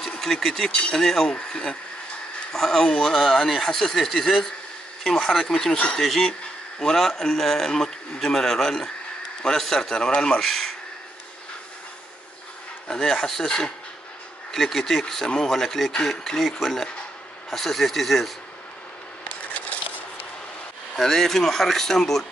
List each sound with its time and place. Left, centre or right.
0.2 s a man's voice: centre
0.7 s speech: left
0.9 s a man's voice: centre
1.3 s a man's voice: centre
12.8 s a man's voice: centre
19.2 s a sound: left
20.9 s a man's voice: centre